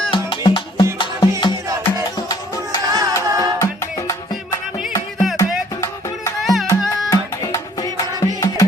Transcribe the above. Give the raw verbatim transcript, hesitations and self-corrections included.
మన్నించి మన మీద దయ చూపునురా.